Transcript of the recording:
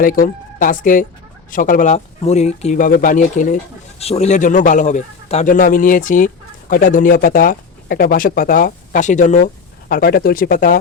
আলাইকুম। আজকে সকালবেলা মুড়ি কীভাবে বানিয়ে খেলে শরীরের জন্য ভালো হবে, তার জন্য আমি নিয়েছি কয়টা ধনিয়া পাতা, একটা বাসক পাতা কাশির জন্য, আর কয়টা তুলসী পাতা।